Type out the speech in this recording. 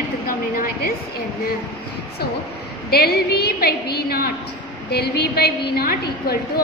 எடுத்துக்கிட்டோம் அப்படின்னா it is என்ன? So del V by V naught, del V by V naught equal to.